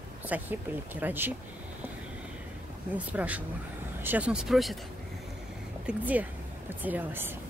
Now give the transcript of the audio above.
Сахиб или Кираджи. Не спрашивала. Сейчас он спросит, ты где потерялась?